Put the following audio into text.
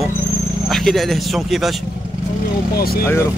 احكي لي عليه ال champ كيفاش؟ Passé.